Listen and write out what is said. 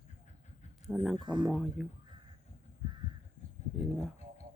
ลาวนั่งขอหมออยู่ เห็นบ่